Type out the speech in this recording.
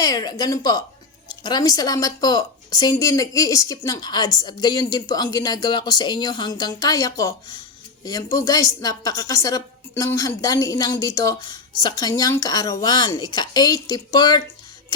Ganun po. Maraming salamat po sa hindi nag-i-skip ng ads at gayon din po ang ginagawa ko sa inyo hanggang kaya ko. Ayan po guys, napakakasarap ng handa ni Inang dito sa kanyang kaarawan. Ika-84th.